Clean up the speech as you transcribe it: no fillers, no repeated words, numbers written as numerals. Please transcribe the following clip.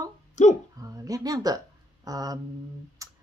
No. 亮亮的，嗯。